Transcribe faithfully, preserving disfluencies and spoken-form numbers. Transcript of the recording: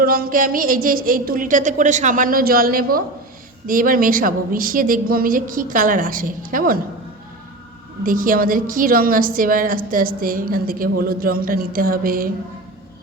রঙকে আমি এই যে এই তুলিটাতে করে সামান্য জল নেব, দিয়ে এবার মেশাবো, মিশিয়ে দেখবো আমি যে কী কালার আসে, কেমন। দেখি আমাদের কি রং আসছে। এবার আস্তে আস্তে এখান থেকে হলুদ রংটা নিতে হবে।